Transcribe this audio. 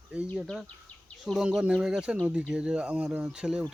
এই এটা সুড়ঙ্গ নেমে গেছে নদীকে, যে আমার ছেলে।